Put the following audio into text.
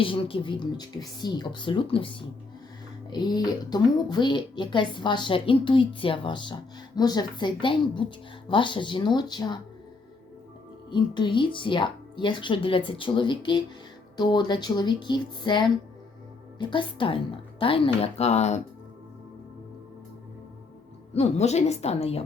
Жінки-відьмочки, всі, абсолютно всі. І тому ви, якась ваша інтуїція ваша, може в цей день бути ваша жіноча інтуїція. Якщо дивляться чоловіки, то для чоловіків це якась тайна. Тайна, яка, ну, може, і не стане явною.